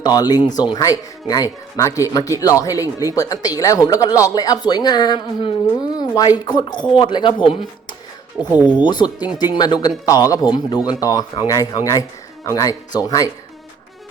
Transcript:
ต่อลิงส่งให้ไงมากิมากิหลอกให้ลิงลิงเปิด ulti แล้วผมแล้วก็หลอกเลยอัพสวยงามอื้อหือไวโคตรๆเลยครับผม โอ้โหสุดจริง ๆ มาดูกันต่อครับผมดูกันต่อเอาไงเอาไงเอาไงส่งให้